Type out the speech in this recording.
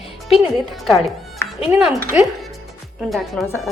പിന്നെ ഇത് തക്കാളി. ഇനി നമുക്ക് ഉണ്ടാക്കുന്ന.